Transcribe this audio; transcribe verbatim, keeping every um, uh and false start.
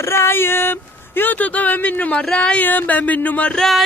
Numarayım. YouTube'da ben bir numarayım. Ben bir numarayım.